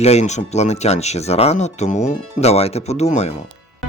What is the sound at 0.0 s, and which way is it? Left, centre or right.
Speech, left.